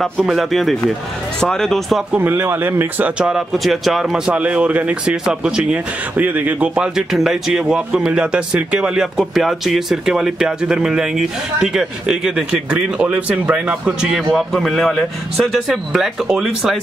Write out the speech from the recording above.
आपको मिल जाती है। देखिए सारे दोस्तों आपको मिलने वाले हैं। मिक्स अचार आपको चाहिए, अचार मसाले, ऑर्गेनिक सीड्स आपको चाहिए। ये देखिए गोपाल जी ठंडाई चाहिए वो आपको मिल जाता है। सिरके वाली आपको प्याज चाहिए, सिरके वाली प्याज इधर मिल जाएंगी, ठीक है। एक ये देखिए ग्रीन ओलिव्स इन ब्राइन आपको चाहिए वो आपको मिलने वाले हैं। सर जैसे black olive slice.